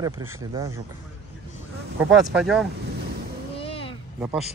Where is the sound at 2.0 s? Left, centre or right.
Centre.